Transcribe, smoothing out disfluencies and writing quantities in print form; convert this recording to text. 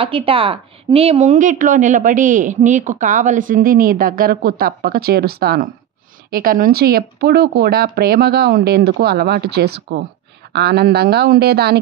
వాకిట నీ ముంగిట్లో నిలబడి నీకు కావలసింది నీ దగ్గరకు తప్పక చేరుస్తాను. ఇక నుంచి ఎప్పుడూ కూడా ప్రేమగా ఉండేందుకు అలవాటు చేసుకో. ఆనందంగా ఉండేదానికి.